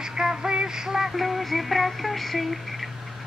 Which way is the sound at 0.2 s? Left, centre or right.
Right.